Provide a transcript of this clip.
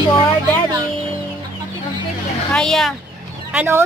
For Daddy. Aya. And also